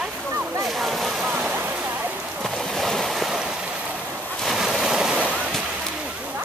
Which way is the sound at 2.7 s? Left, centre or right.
Centre.